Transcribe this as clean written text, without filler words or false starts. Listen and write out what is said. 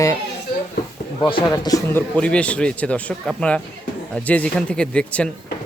বসার একটা সুন্দর পরিবেশ রয়েছে। দর্শক, আপনারা যে যেখান থেকে দেখছেন।